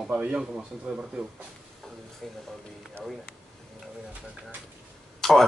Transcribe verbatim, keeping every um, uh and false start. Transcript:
Pabellón, como centro deportivo. What do you think about the arena? The arena of Gran Canaria? Oh, I